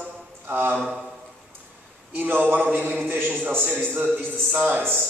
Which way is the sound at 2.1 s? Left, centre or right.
Right.